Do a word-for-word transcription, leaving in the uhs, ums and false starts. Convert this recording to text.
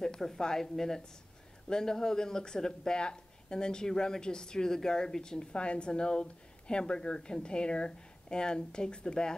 It for five minutes. Linda Hogan looks at a bat, and then she rummages through the garbage and finds an old hamburger container and takes the bat.